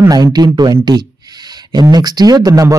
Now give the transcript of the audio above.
1920. In next year, the number